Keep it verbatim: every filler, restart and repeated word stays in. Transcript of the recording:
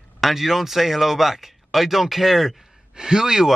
And you don't say hello back. I don't care who you